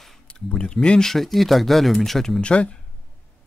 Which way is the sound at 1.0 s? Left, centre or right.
Centre.